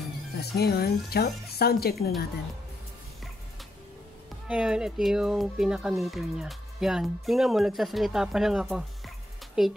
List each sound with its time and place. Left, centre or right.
0.4 s speech: left
4.5 s speech: centre